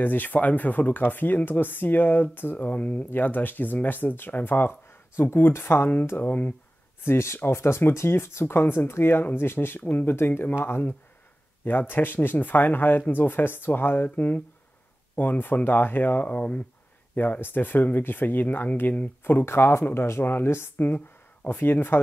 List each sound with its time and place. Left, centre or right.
0.0 s speech: left
3.1 s speech: left
7.1 s speech: left
9.8 s speech: left
19.4 s speech: left
20.7 s speech: left